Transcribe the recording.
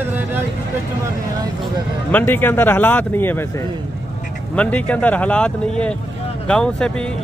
मंडी के अंदर हालात नहीं है, वैसे मंडी के अंदर हालात नहीं है। गांव से भी।